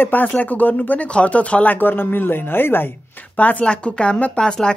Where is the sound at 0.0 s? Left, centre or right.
Left.